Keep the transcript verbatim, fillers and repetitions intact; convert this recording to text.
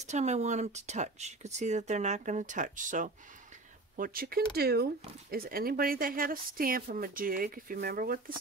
This time I want them to touch. You can see that they're not going to touch. So what you can do is, anybody that had a Stamp-A-Majig, if you remember what the